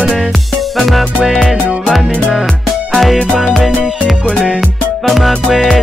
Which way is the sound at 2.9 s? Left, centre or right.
Centre.